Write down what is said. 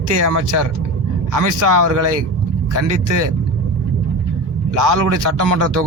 மத்திய அமைச்சர் அமித்ஷா அவர்களை கண்டித்து லால்குடி சட்டமன்ற தொகுதி.